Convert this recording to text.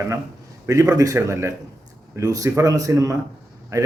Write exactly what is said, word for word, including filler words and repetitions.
കാരണം വലിയ പ്രതീക്ഷയായിരുന്നു എല്ലാവർക്കും. ലൂസിഫർ എന്ന സിനിമ. അതിൽ.